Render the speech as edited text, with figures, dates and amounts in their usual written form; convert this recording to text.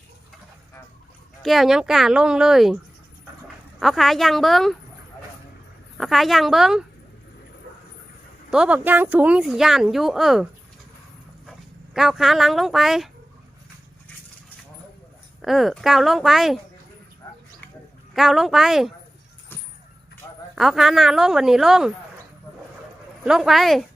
แก้วยังกล้าลงเลย เอาขาย่างเบิง เอาขาย่างเบิง ตัวบักย่างสูงยังสิย่านอยู่ เออ ก้าวขาหลังลงไป เออ ก้าวลงไป ก้าวลงไป เอาขาหน้าลง วันนี้ลง ลงไป